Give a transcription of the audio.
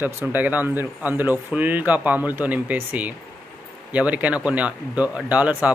Tubs ఉంటాయి కదా, అందులో ఫుల్గా పాములతో నింపేసి ఎవరికైనా కొన్ని డాలర్స్.